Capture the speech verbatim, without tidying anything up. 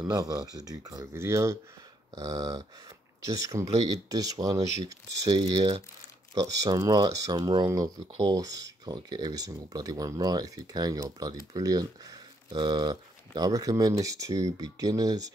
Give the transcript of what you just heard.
Another Sudoku video. Uh, just completed this one, as you can see here. Got some right, some wrong, of course. You can't get every single bloody one right. If you can, you're bloody brilliant. Uh, I recommend this to beginners.